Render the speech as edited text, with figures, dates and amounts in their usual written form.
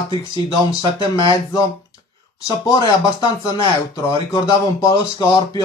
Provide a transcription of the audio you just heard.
Matrix gli do un 7,5. Sapore abbastanza neutro, ricordava un po' lo Scorpio.